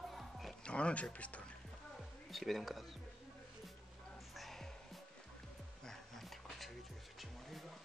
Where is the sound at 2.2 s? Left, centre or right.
Centre.